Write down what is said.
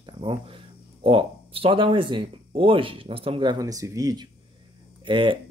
Tá bom? Ó, só dar um exemplo. Hoje, nós estamos gravando esse vídeo, é